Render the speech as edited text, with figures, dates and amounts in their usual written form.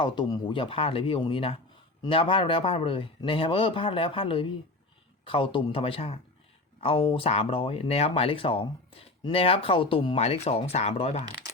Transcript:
าตุ่มหูอย่าพลาดเลยพี่องค์นี้นะนะพลาดแล้วพลาดเลยนะครับเออพลาดแล้วพลาดเลยพี่ เข่าตุ่มธรรมชาติ เอา300นะครับหมายเลข2นะครับเข่าตุ่มหมายเลข2 300 บาท